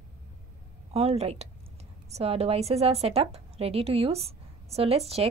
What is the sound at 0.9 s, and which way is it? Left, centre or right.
A woman's voice, right.